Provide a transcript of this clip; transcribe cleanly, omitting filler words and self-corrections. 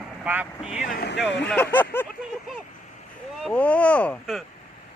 ปราบผีนั่นเจ้าแล้ว โอ้